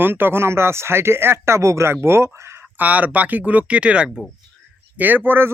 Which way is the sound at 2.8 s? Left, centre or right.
Right.